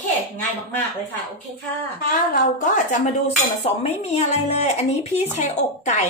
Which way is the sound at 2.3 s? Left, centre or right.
Left.